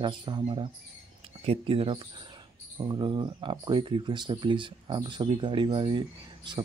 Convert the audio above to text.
रास्ता हमारा खेत की तरफ। और आपको एक रिक्वेस्ट है, प्लीज़ आप सभी गाड़ी वाले।